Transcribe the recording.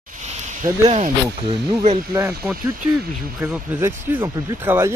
Très bien, donc nouvelle plainte contre YouTube, je vous présente mes excuses, on ne peut plus travailler.